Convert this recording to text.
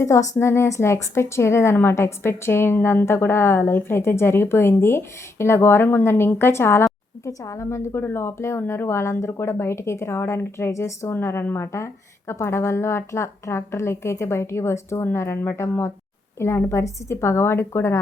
వస్తుందని అసలు ఎక్స్పెక్ట్ చేయలేదన్నమాట. ఎక్స్పెక్ట్ చేయనిదంతా కూడా లైఫ్లో అయితే జరిగిపోయింది. ఇలా ఘోరంగా ఉందండి. ఇంకా చాలామంది కూడా లోపలే ఉన్నారు. వాళ్ళందరూ కూడా బయటకు అయితే రావడానికి ట్రై చేస్తూ ఉన్నారనమాట. ఇంకా పడవల్లో అట్లా ట్రాక్టర్లు ఎక్కి అయితే బయటికి వస్తూ ఉన్నారనమాట. ఇలాంటి పరిస్థితి పగవాడికి కూడా.